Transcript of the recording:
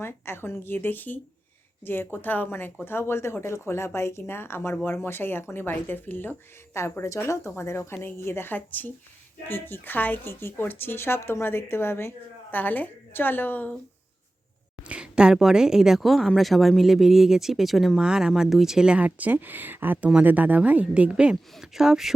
এখন গিয়ে দেখি যে কোথাও, মানে কোথাও বলতে হোটেল খোলা পাই কি না। আমার বরমশাই এখনই বাড়িতে ফিরলো। তারপরে চলো তোমাদের ওখানে গিয়ে দেখাচ্ছি কি কি খাই, কি কি করছি, সব তোমরা দেখতে পাবে। তাহলে চলো। তারপরে এই দেখো আমরা সবাই মিলে বেরিয়ে গেছি, পেছনে মা আর আমার দুই ছেলে হাঁটছে, আর তোমাদের দাদাভাই দেখবে সব।